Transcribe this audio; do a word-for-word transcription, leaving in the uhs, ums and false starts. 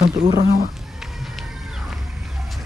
Untuk orang awak.